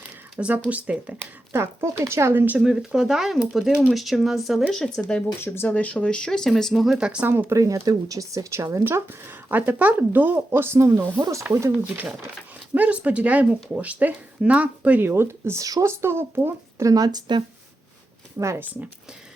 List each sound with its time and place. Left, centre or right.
0.3 s speech: centre
1.5 s speech: right
2.6 s speech: centre
5.4 s speech: left; by 6.8 s centre
6.8 s speech: centre
7.3 s speech: right
7.5 s speech: right
8.8 s speech: right
12.7 s speech: right
15.0 s speech: right
15.6 s speech: right
16.8 s speech: right
18.3 s speech: right